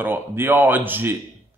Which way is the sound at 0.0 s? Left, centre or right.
Right.